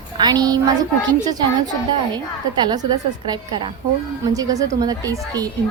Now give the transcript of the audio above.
आणि माझं कुकिंगचं चॅनलसुद्धा आहे, तर त्यालासुद्धा सबस्क्राईब करा हो. म्हणजे कसं तुम्हाला टेस्टी.